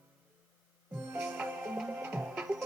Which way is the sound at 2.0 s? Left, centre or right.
Right.